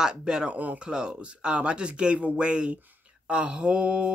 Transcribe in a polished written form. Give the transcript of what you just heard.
Better on clothes. I just gave away a whole